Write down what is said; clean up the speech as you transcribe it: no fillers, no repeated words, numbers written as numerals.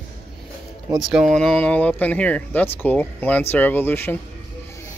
What's going on all up in here? That's cool. Lancer Evolution.